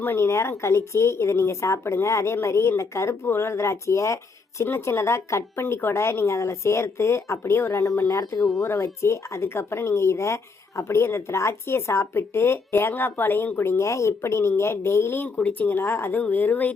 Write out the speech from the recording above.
மணி நேரம் கழித்து இதை நீங்கள் சாப்பிடுங்க. அதே மாதிரி இந்த கருப்பு உலர் திராட்சையை சின்ன சின்னதாக கட் பண்ணி கூட நீங்கள் அதில் சேர்த்து அப்படியே ஒரு 2 மணி நேரத்துக்கு ஊற வச்சு அதுக்கப்புறம் நீங்கள் இதை அப்படியே இந்த திராட்சையை சாப்பிட்டு தேங்காய் பாலையும் குடிங்க. இப்படி நீங்கள் டெய்லியும் குடிச்சிங்கன்னா அதுவும் வெறும்